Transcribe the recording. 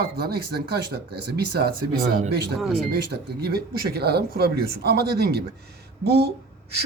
Artıdan eksiden kaç dakikaysa, 1 saatse 1 saat, 5 dakikaysa 5 dakika gibi bu şekilde alarm kurabiliyorsun. Ama dediğim gibi bu şu